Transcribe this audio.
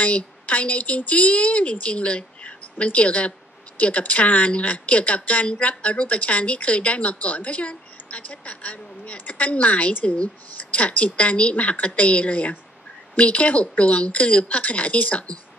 ภายในจริงๆจริงๆเลย มันเกี่ยวกับฌานค่ะเกี่ยวกับการรับอรูปฌานที่เคยได้มาก่อนเพราะฉะนั้นอาชตะอารมณ์เนี่ยท่านหมายถึงฉจิตตานิมหคเตเลยอ่ะ มีแค่6ดวงคือพระคาถาที่2